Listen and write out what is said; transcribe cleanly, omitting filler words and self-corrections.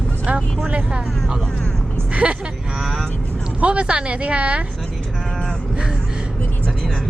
เอาพูดเลยค่ะ เอาเหรอ สวัสดีครับ พูดภาษาเหนือสิคะ สวัสดีครับตอนนี้นะ